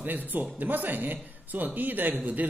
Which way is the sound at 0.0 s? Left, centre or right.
Right.